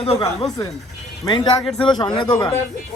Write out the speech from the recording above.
দোকান বুঝছেন, main target ছিল স্বর্ণের দোকান।